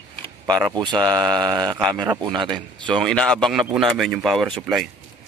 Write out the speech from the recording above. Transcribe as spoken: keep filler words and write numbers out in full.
Para po sa camera po natin. So ang inaabang na po namin yung power supply.